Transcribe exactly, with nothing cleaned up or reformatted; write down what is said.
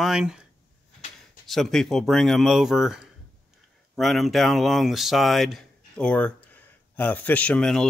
Some people bring them over, run them down along the side, or uh, fish them in a